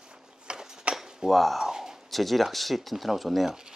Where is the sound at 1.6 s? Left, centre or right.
Centre.